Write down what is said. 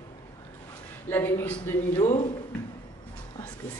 La Vénus de Milo. Ah, ce que